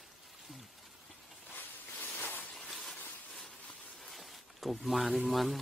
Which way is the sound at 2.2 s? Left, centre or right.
Left.